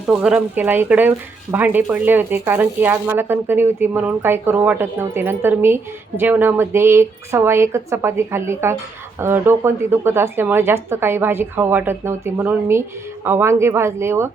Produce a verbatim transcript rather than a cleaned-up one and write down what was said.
तो गरम केला. इकडे भांडे पडले होते, कारण की आज मला कणकणी होती म्हणून काही करू वाटत नव्हते. नंतर मी जेवणामध्ये एक सव्वा एकच चपाती खाल्ली, का डोकं ती दुखत असल्यामुळे जास्त काही भाजी खाऊ वाटत नव्हती, म्हणून मी वांगे भाजले व.